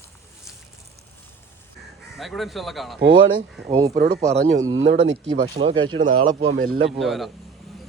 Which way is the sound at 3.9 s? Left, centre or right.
Right.